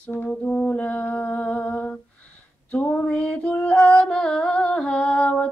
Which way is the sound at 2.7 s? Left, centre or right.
Left.